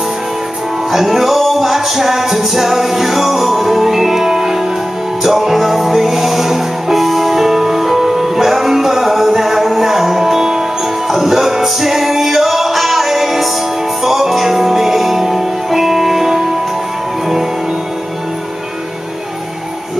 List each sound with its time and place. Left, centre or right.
0.9 s music: centre